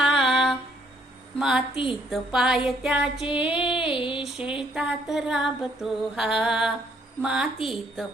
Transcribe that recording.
मातीत पाय त्याचे, शेतात राबतो हा. मातीत.